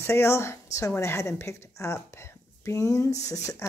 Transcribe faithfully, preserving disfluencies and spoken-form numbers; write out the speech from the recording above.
Sale, so I went ahead and picked up beans.